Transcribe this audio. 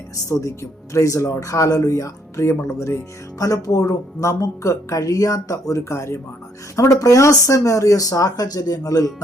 സ്തുതിക്കും. Praise Lord, hallelujah. പ്രിയമുള്ളവരെ, പലപ്പോഴും നമുക്ക് കഴിയാത്ത ഒരു കാര്യമാണ് നമ്മുടെ പ്രയാസമേറിയ സാഹചര്യങ്ങളിൽ.